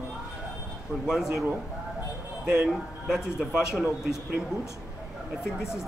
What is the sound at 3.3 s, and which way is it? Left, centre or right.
Speech, centre.